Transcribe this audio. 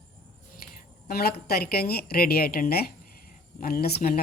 നമ്മളെ തരിക്കഞ്ഞി റെഡി ആയിട്ടുണ്ട്. നല്ല സ്മെല്ലാണ്.